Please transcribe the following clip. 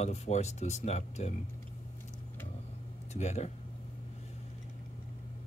Of force to snap them together.